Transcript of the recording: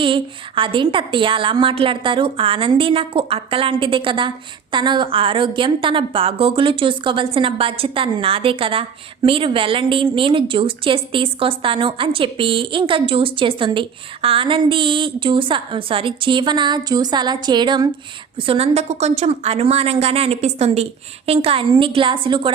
అదేంటత్తయ్య అలా మాట్లాడతారు? ఆనంది నాకు అక్కలాంటిదే కదా, తన ఆరోగ్యం తన బాగోగులు చూసుకోవాల్సిన బాధ్యత నాదే కదా, మీరు వెళ్ళండి, నేను జ్యూస్ చేసి తీసుకొస్తాను అని చెప్పి ఇంకా జ్యూస్ చేస్తుంది. ఆనంది జీవన జ్యూస్ అలా చేయడం సునందకు కొంచెం అనుమానంగానే అనిపిస్తుంది. ఇంకా అన్ని గ్లాసులు కూడా.